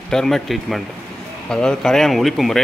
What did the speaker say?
Termite treatment, அதாவது கரையான் ஒழிப்பு முறை.